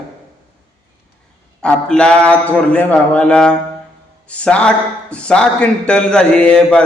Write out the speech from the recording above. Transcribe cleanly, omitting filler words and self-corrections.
आपला थोरल्या भावाला 6 क्विंटल झाली आहे.